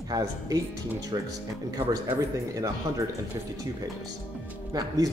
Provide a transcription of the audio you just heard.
has 18 tricks and covers everything in 152 pages. Now, these